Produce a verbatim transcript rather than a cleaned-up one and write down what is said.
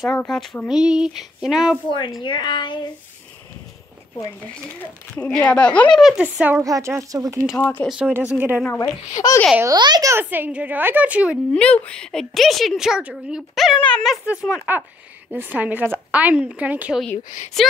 Sour Patch for me, you know. Four in your eyes. Four in JoJo. Yeah, but let me put the Sour Patch up so we can talk so it doesn't get in our way. Okay, like I was saying, JoJo, I got you a new edition charger. You better not mess this one up this time because I'm gonna kill you.